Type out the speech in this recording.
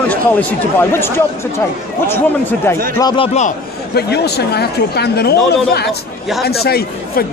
Policy to buy, which job to take, which woman to date, blah, blah, blah. But you're saying I have to abandon all of that and say,